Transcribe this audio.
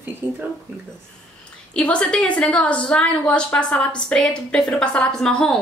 Fiquem tranquilas. E você tem esse negócio, ai, não gosto de passar lápis preto, prefiro passar lápis marrom?